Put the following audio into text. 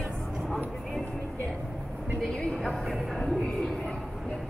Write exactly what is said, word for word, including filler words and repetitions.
Men det är ju inte absolut.